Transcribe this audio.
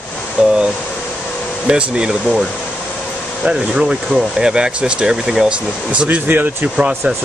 mezzanine of the board. That is really cool. I have access to everything else in the system. So these are the other two processors.